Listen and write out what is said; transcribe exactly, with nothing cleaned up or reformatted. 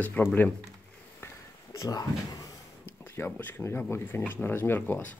Без проблем. Так. Яблочки. Ну, яблоки, конечно, размер класс.